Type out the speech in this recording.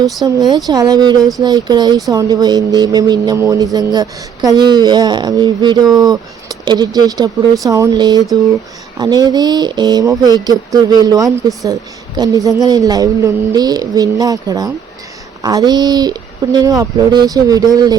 చూస్తాం కదా చాలా వీడియోస్లో ఇక్కడ ఈ సౌండ్ పోయింది, మేము విన్నాము నిజంగా, కానీ వీడియో ఎడిట్ చేసేటప్పుడు సౌండ్ లేదు అనేది ఏమో ఫేక్ చెప్తారు వీళ్ళు అనిపిస్తుంది. కానీ నిజంగా నేను లైవ్ నుండి విన్నా అక్కడ. అది ఇప్పుడు నేను అప్లోడ్ చేసే వీడియోలు.